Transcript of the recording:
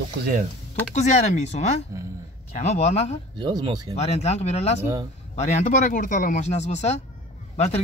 9,5. 9,5 ming so'm, ha? Kami bormi axir? Yoz mosgan. Variantlarni qilib bera olasizmi? Varianti bor ekan o'rtoqlar, mashinasi bo'lsa. Barter.